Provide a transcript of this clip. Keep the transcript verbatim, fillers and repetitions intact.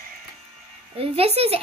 This is